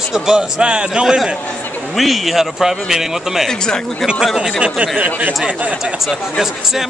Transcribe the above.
The buzz. No, wait a minute. We had a private meeting with the mayor. Exactly. We had a private meeting with the mayor. Indeed, indeed. So, yes, Sam.